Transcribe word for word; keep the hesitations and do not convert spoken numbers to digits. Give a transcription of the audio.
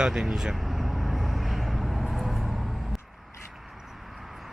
Daha deneyeceğim.